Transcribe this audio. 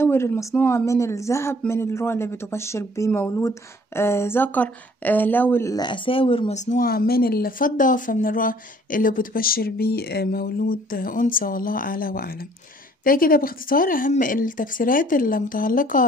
المصنوعة من الذهب من الرؤى اللي بتبشر بمولود ذكر. لو الأساور مصنوعة من الفضة فمن الرؤى اللي بتبشر بمولود أنثى، والله أعلى وأعلم. ده كده باختصار أهم التفسيرات المتعلقة.